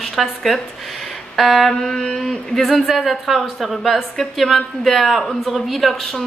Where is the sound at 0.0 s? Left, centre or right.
Centre.